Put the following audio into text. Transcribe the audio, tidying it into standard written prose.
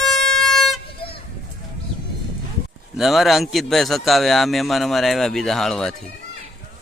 તમારે અંકિતભાઈ સકાવે. આ મહેમાન અમારે આવ્યા બીજા હાળવાથી.